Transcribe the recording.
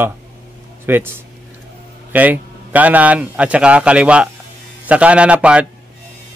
Switch. Okay? Kanan at saka kaliwa. Sa kanan na part,